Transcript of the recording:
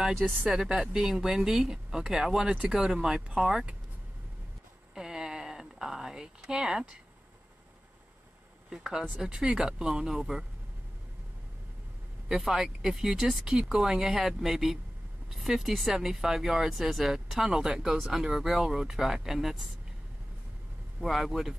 I just said about being windy. Okay, I wanted to go to my park and I can't because a tree got blown over. If you just keep going ahead, maybe 50, 75 yards, there's a tunnel that goes under a railroad track, and that's where I would have